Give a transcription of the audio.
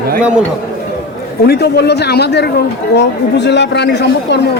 ইমামুল হক। উনি তো বললো যে আমাদের উপজেলা প্রাণী সম্পদ কর্ম।